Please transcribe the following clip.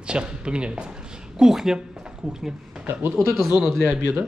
Сейчас тут поменяется. Кухня. Кухня. Да, вот эта зона для обеда.